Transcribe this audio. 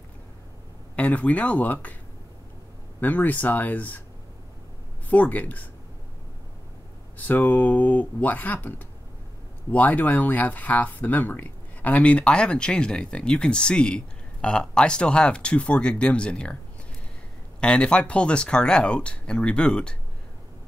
And if we now look, memory size 4 gigs. So what happened? Why do I only have half the memory? And I mean, I haven't changed anything. You can see I still have two 4 gig DIMMs in here. And if I pull this card out and reboot,